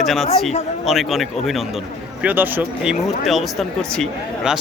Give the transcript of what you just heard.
জানাচ্ছি অনেক অনেক অভিনন্দন। প্রিয় দর্শক, এই মুহূর্তে অবস্থান করছি।